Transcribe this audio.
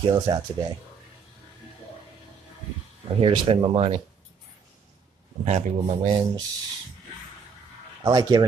Skills out today. I'm here to spend my money. I'm happy with my wins. I like giving.